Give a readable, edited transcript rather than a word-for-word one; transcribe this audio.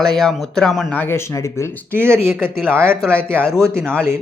பாலையா, முத்துராமன், நாகேஷ் நடிப்பில் ஸ்ரீதர் இயக்கத்தில் 1964இல்.